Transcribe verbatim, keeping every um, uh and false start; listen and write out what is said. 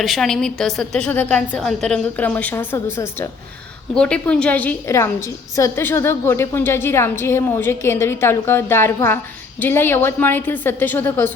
वर्षानिमित्त सत्यशोधकांचे अंतरंग क्रमशः सदुसष्ट. गोटे पुंजाजी रामजी. सत्यशोधक गोटे पुंजाजी रामजी हे मौजे केंदळी, तालुका दारव्हा, जिल्हा यवतमाळ येथील सत्यशोधक असून.